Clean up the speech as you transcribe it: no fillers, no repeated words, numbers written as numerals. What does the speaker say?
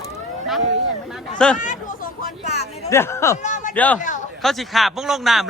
เซอร์ ดูสมพรปากเลย เดี๋ยว เดี๋ยว เขาสิขาบมึงลงน้ำ